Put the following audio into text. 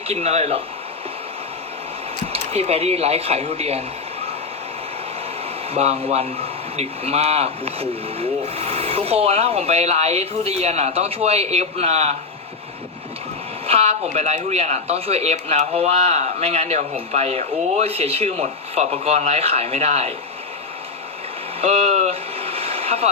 กินอะไรหรอก พี่แพรรี่ไลฟ์ขายทุเรียน บางวันดึกมาก โอ้โห ทุกคนถ้าผมไปไลฟ์ทุเรียนอ่ะ ต้องช่วย F นะ ถ้าผมไปไลฟ์ทุเรียนอ่ะ ต้องช่วย F นะ เพราะว่าไม่งั้นเดี๋ยวผมไป โอ้ยเสียชื่อหมด ฟอร์ดประกรณ์ไลฟ์ขายไม่ได้ เออ ถ้าฟอร์ด